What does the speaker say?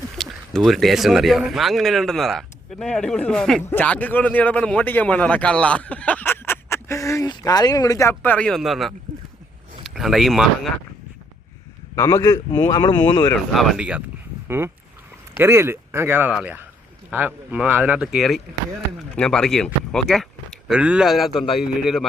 ദൂരെ ടേസ്റ്റ് എന്നറിയാം. മാങ്ങ എങ്ങനെ ഉണ്ടെന്നറാ? പിന്നെ അടിപൊളി സാധനം. ചാക്കിക്കൊണ്ട് നീ ഇടപെട്ട് മോട്ടിക്കാൻ പോണടാ കള്ള. ആരെങ്കിലും വിളിച്ച അപ്പം ഇറങ്ങി വന്നു പറഞ്ഞാ. കണ്ടാ ഈ മാങ്ങ നമുക്ക് നമ്മൾ മൂന്ന് പേരുണ്ട് ആ വണ്ടിക്കകത്ത്. കയറിയല്ലേ? ഞാൻ കയറാ ആളെയാ. അതിനകത്ത് കയറി ഞാൻ പറിക്കുകയാണ്. ഓക്കെ, എല്ലാം അതിനകത്തുണ്ടായി ഈ വീഡിയോയിൽ.